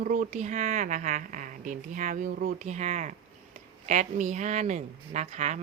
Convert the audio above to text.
รูดที่ 5 นะคะ เด่นที่ 5 วิ่งรูดที่ 5 แอดมี 51 นะคะ